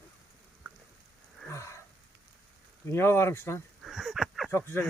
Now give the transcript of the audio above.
Dünya varmış lan. Çok güzel.